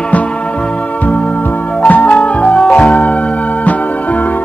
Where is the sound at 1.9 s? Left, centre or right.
Left.